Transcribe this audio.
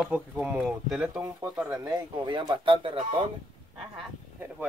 Porque como usted le tomó foto a René y como veían bastantes ratones. Ajá. Fue.